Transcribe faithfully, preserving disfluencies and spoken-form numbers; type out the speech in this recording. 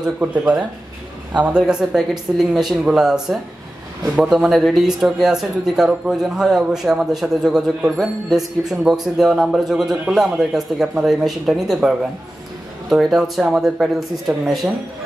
যোগাযোগ করতে পারেন। আমাদের কাছে প্যাকেট সিলিং মেশিনগুলো আছে, বর্তমানে রেডি স্টকে আছে। যদি কারো প্রয়োজন হয় অবশ্যই আমাদের সাথে যোগাযোগ করবেন। ডেসক্রিপশন বক্সে দেওয়া নাম্বারে যোগাযোগ করলে আমাদের কাছ থেকে আপনারা এই মেশিনটা নিতে পারবেন। তো এটা হচ্ছে আমাদের pedal system machine.